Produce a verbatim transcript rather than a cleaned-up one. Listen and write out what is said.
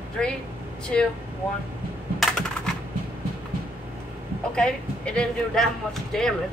Three, two, one. Okay, it didn't do that much damage.